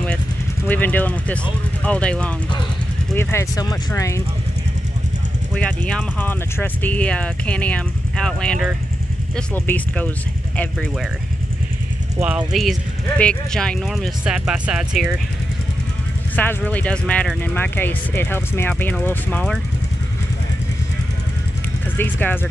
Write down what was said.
With. We've been dealing with this all day long. We have had so much rain. We got the Yamaha and the trusty Can-Am Outlander. This little beast goes everywhere. While these big, ginormous side-by-sides here, size really does matter, and in my case, it helps me out being a little smaller, because these guys are